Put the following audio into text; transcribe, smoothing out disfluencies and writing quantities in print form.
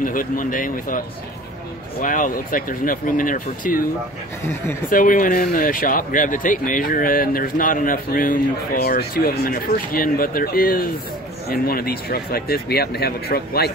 The hood one day and we thought, wow, it looks like there's enough room in there for two. So we went in the shop, grabbed a tape measure, and there's not enough room for two of them in a first gen, but there is in one of these trucks like this. We happen to have a truck like